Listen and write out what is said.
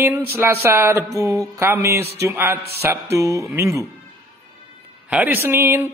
Selasa, Rabu, Kamis, Jumat, Sabtu, Minggu. Hari Senin.